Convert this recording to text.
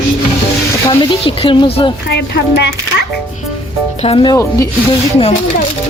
Pembe değil ki, kırmızı. Hayır, pembe. Bak. Pembe gözükmüyor ama.